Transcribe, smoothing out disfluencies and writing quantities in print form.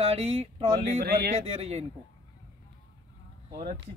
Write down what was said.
गाड़ी ट्रॉली भर के दे रही है इनको। और अच्छी।